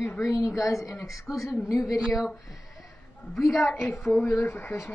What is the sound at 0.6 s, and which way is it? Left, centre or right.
A woman's voice, left.